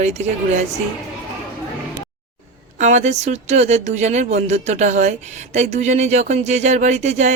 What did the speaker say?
বাড়ি থেকে ঘুরে আসি। আমাদের সূত্রে ওদের দুজনের বন্ধুত্বটা হয়, তাই দুজনে যখন যে যার বাড়িতে যায়।